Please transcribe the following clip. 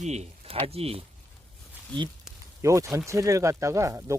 가지, 잎, 요 전체를 갖다가.